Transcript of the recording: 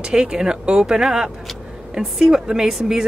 Take and open up and see what the mason bees